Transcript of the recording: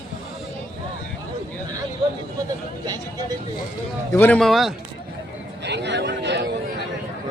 ಇವು ನಿಮ್ಮವ?